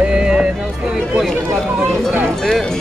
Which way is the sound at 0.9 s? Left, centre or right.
Centre.